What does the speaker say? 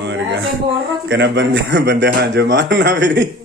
और क्या? ऐसे बोल रहा तू। कहना बंदे, बंदे हाँ जो मारना फिर।